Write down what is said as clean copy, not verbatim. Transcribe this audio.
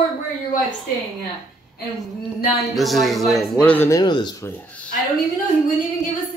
Where your wife's staying at. And now you know why your wife's What is the name of this place? I don't even know. He wouldn't even give us.